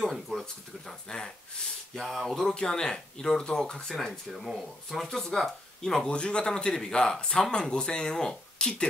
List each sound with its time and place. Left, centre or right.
0.0 s speech: centre
2.0 s speech: centre
6.0 s speech: centre